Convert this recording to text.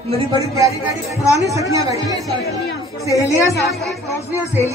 मेरी बड़ी प्यारी प्यारी पुरानी सखियां बैठी हैं, सहेलियां साथ, पड़ोसी और सहेलियां।